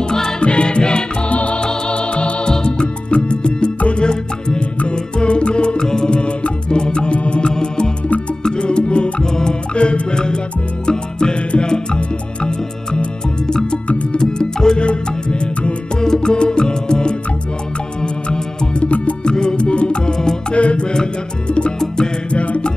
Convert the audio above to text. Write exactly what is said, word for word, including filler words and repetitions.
Ụwa merie m. Onye nwere Chukwu Chukwuma, Chukwuma ekwela ka ụwa merie m. Onye nwere Chukwu Chukwuma, Chukwuma ekwela ka ụwa merie m.